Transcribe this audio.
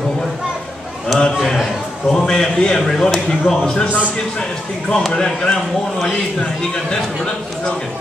Favor. Ok, tómame aquí alrededor de King Kong. Ustedes saben quién es King Kong, ¿verdad? El gran mono allí, tan gigantesco, ¿verdad? Ok.